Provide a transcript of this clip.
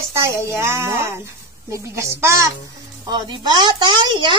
Tay, ayan. May bigas pa. O, di ba, Tay? Ayan.